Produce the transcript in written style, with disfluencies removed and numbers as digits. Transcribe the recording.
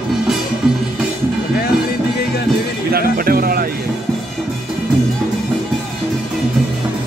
पिलाने बटे वाला आई है।